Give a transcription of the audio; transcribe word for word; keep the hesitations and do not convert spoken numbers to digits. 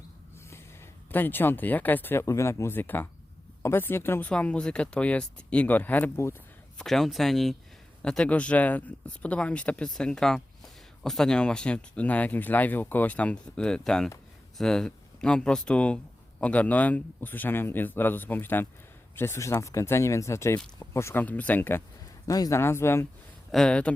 Pytanie dziesiąte. Jaka jest twoja ulubiona muzyka? Obecnie, którą słucham muzykę, to jest Igor Herbut, Wkręceni, dlatego że spodobała mi się ta piosenka. Ostatnio ją właśnie na jakimś live'ie u kogoś tam ten, z, no po prostu ogarnąłem, usłyszałem ją, więc od razu sobie pomyślałem, że słyszę tam Wkręceni, więc raczej poszukam tę piosenkę. No i znalazłem e, tą.